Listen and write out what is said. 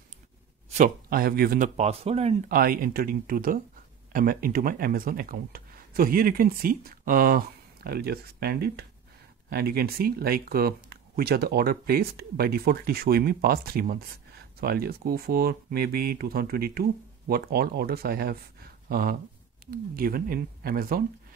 So I have given the password and I entered into my Amazon account. So here you can see, I will just expand it, and you can see like which are the order placed. By default it is showing me past 3 months. So I'll just go for maybe 2022, what all orders I have given in Amazon.